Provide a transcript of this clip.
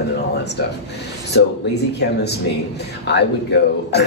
And all that stuff. So lazy chemist me, I would go.